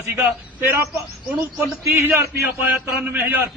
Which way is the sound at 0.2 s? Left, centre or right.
Right.